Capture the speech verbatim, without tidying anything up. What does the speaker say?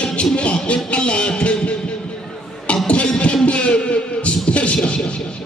Juma'a in Allah ya kai, akwai dambe special.